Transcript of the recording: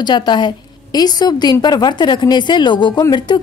जाता है। इस शुभ दिन पर व्रत रखने से लोगों को मृत्यु।